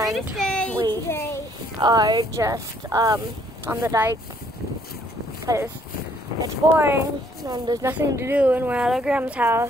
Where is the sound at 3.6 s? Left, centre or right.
Right.